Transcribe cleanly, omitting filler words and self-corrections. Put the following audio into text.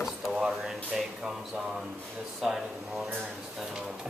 The water intake comes on this side of the motor instead of